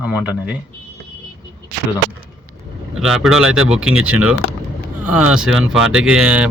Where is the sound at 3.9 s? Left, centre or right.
Right.